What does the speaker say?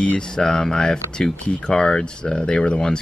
I have two key cards. They were the ones